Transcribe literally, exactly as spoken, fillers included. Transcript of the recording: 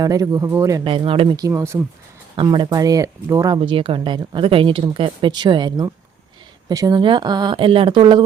അവിടെ ഒരു ഗുഹ പോലെ ഉണ്ടായിരുന്നു. അവിടെ മിക്കി മൗസും നമ്മുടെ പഴയ ഡോറ ബുജിയൊക്കെ ഉണ്ടായിരുന്നു. അത് കഴിഞ്ഞിട്ട് നമുക്ക് പെറ്റ് ഷോ ആയിരുന്നു. പെറ്റ് ഷോ എന്ന് പറഞ്ഞാൽ എല്ലായിടത്തും ഉള്ളത്.